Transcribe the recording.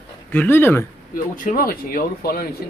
Güllüyle mi? Ya uçurmak için, yavru falan için.